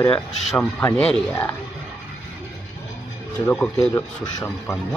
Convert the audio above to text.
Šampanerija. Čia daug kokteilių su šampanu.